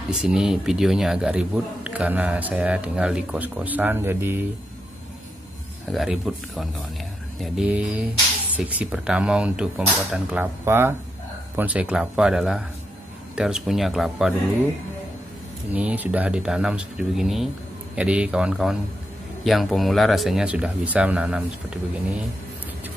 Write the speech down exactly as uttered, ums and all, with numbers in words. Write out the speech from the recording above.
Di sini videonya agak ribut karena saya tinggal di kos-kosan, jadi agak ribut kawan-kawan ya. Jadi seksi pertama untuk pembuatan kelapa, bonsai kelapa adalah kita harus punya kelapa dulu. Ini sudah ditanam seperti begini. Jadi kawan-kawan yang pemula rasanya sudah bisa menanam seperti begini.